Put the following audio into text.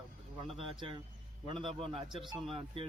ಬಣ್ಣದ ಹಬ್ಬವನ್ನು ಆಚರಿಸೋಣ ಅಂತೇಳಿ.